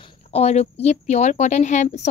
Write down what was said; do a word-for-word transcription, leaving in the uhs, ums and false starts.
और ये pure cotton है।